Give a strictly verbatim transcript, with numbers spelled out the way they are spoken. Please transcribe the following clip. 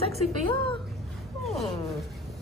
Sexy for y'all. Hmm.